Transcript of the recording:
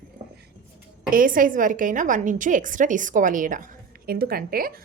ఏ size వరకైనా 1 inch extra తీసుకోవాలి ఈడ, ఎందుకంటే.